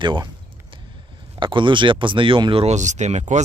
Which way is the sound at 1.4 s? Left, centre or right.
Right.